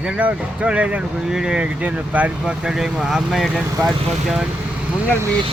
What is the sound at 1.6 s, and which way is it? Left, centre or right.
Speech, centre.